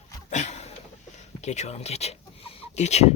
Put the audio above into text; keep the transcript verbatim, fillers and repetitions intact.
Geç oğlum geç. Geç.